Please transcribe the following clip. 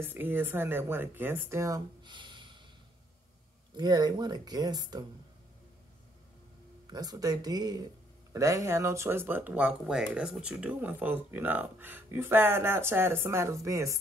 Is, honey, that went against them. Yeah, they went against them. That's what they did. They ain't had no choice but to walk away. That's what you do when folks, you know, you find out, child, that somebody was being